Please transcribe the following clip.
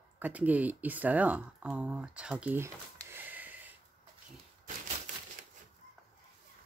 같은 게 있어요. 저기.